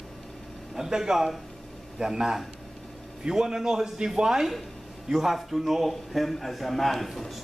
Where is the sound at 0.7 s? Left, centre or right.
Centre.